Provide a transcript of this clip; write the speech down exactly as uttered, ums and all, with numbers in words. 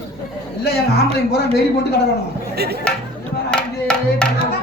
இல்லை, எங்க ஆம்பளைங்க பூரா வெறி போட்டு கிடக்கணும். இது வேற அங்கே.